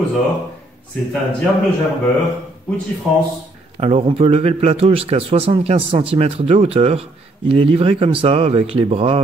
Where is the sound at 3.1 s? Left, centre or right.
Centre.